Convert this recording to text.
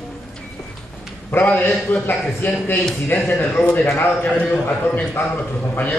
Prueba de esto es la creciente incidencia en el robo de ganado que ha venido atormentando a nuestros compañeros.